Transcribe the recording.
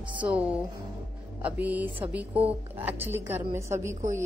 सो अभी सभी को एक्चुअली घर में सभी को।